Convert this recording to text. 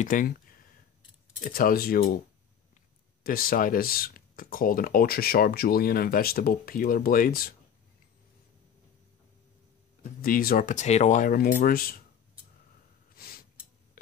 Thing. It tells you this side is called an ultra sharp julienne and vegetable peeler blades. These are potato eye removers.